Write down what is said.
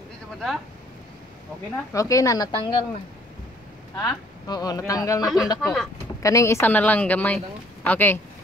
Dito ba da? Okay na? Okay na, natanggal na. Ha? Oo, natanggal na itong dako. Kaning isa na lang gamay. Okay.